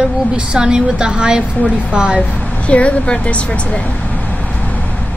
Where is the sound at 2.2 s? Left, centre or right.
Left.